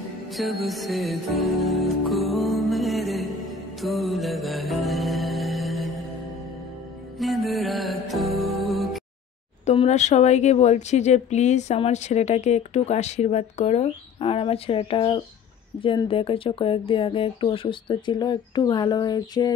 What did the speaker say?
তোমরা সবাইকে বলছি যে প্লিজ আমার ছেলেটাকে একটু আশীর্বাদ করো। আর আমার ছেলেটা যেন দেখেছো কয়েকদিন আগে একটু অসুস্থ ছিল, একটু ভালো হয়েছে।